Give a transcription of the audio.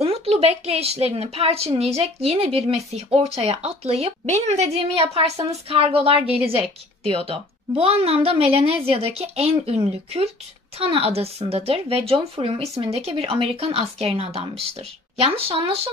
Umutlu bekleyişlerini perçinleyecek yeni bir Mesih ortaya atlayıp benim dediğimi yaparsanız kargolar gelecek diyordu. Bu anlamda Melanezya'daki en ünlü kült Tana Adası'ndadır ve John Frum ismindeki bir Amerikan askerine adanmıştır. Yanlış anlaşılmasın.